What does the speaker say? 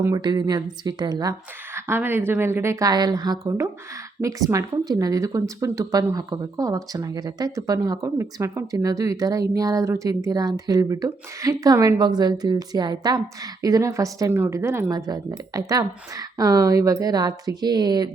ಹಾಕ್ಕೊಂಬಿಟ್ಟಿದ್ದೀನಿ, ಅದು ಸ್ವೀಟೇ ಅಲ್ವಾ. ಆಮೇಲೆ ಇದ್ರ ಮೇಲ್ಗಡೆ ಕಾಯೆಲ್ಲ ಹಾಕ್ಕೊಂಡು ಮಿಕ್ಸ್ ಮಾಡ್ಕೊಂಡು ತಿನ್ನೋದು. ಇದಕ್ಕೊಂದು ಸ್ಪೂನ್ ತುಪ್ಪನೂ ಹಾಕ್ಕೋಬೇಕು, ಅವಾಗ ಚೆನ್ನಾಗಿರುತ್ತೆ. ತುಪ್ಪನೂ ಹಾಕ್ಕೊಂಡು ಮಿಕ್ಸ್ ಮಾಡ್ಕೊಂಡು ತಿನ್ನೋದು. ಈ ಥರ ಇನ್ಯಾರಾದರೂ ತಿಂತೀರಾ ಅಂತ ಹೇಳಿಬಿಟ್ಟು ಕಮೆಂಟ್ ಬಾಕ್ಸಲ್ಲಿ ತಿಳಿಸಿ, ಆಯಿತಾ. ಇದನ್ನು ಫಸ್ಟ್ ಟೈಮ್ ನೋಡಿದ್ದು ನನ್ನ ಮದುವೆ ಆದಮೇಲೆ, ಆಯಿತಾ. ಇವಾಗ ರಾತ್ರಿಗೆ.